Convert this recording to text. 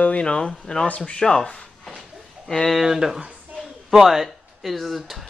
You know, an awesome shelf. But it is a